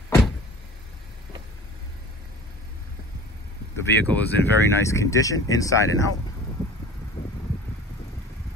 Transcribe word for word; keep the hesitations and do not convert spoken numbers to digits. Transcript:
The vehicle is in very nice condition, inside and out.